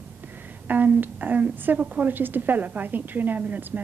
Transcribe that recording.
And several qualities develop, I think, during ambulance.